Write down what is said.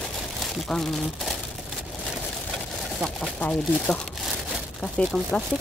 Mukhang jackpot tayo dito. Kasi itong plastic.